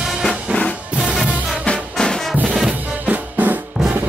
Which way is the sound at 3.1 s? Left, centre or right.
Right.